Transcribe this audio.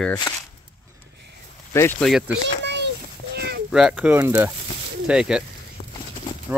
Here. Basically get this raccoon to take it.